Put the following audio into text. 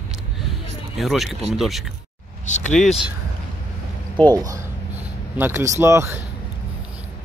Огірочки, помідорчики. Скрізь пол. На кріслах.